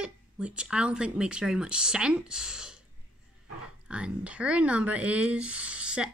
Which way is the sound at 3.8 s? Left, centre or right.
Centre.